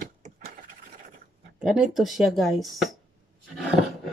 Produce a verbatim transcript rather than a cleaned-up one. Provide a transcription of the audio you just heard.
Ganito siya, guys.